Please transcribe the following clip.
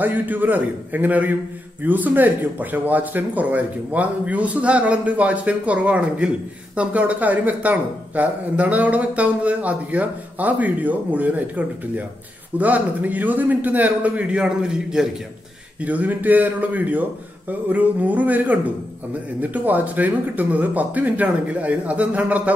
YouTuber അറിയും. എങ്ങനെ അറിയും? വ്യൂസ് ഉണ്ടായിരിക്കും, പക്ഷെ വാച്ച് ടൈം കുറവായിരിക്കും. വ്യൂസ് ധാരാളം ഉണ്ട്, വാച്ച് ടൈം കുറവാണെങ്കിൽ നമുക്ക് അവിടെ കാര്യം വ്യക്തമാണ്. എന്താണ് അവിടെ വ്യക്തമാവുന്നത്? അധിക ആ വീഡിയോ മുഴുവനായിട്ട് കണ്ടിട്ടില്ല. ഉദാഹരണത്തിന് 20 മിനിറ്റ് നേരമുള്ള വീഡിയോ ആണെന്ന് വിചാരിക്കാം. 20 മിനിറ്റ് നേരമുള്ള വീഡിയോ ഒരു 100 പേര് കണ്ടു അന്ന്, എന്നിട്ട് വാച്ച് ടൈം കിട്ടുന്നത് 10 മിനിറ്റ് ആണെങ്കിൽ അതെന്താണ് അർത്ഥം?